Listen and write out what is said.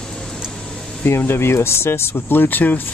BMW Assist with Bluetooth.